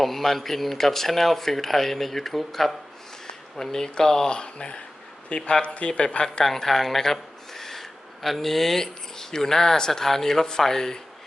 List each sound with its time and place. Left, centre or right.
0.0 s speech: centre; by 6.2 s left
6.4 s speech: centre